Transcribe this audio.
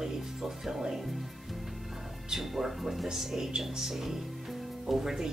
Fulfilling to work with this agency over the